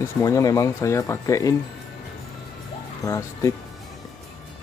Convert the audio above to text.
Ini semuanya memang saya pakein plastik.